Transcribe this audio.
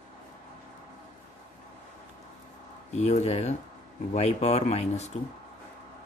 ये हो जाएगा y power -2।